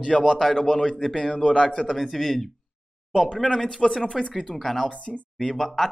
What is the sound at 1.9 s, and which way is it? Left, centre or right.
Speech, centre.